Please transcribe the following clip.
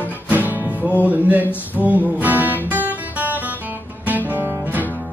Before the next full moon.